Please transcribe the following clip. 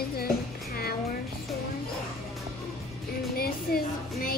Is a power source, and this is made.